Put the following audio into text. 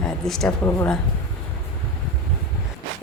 Disturb করবো না।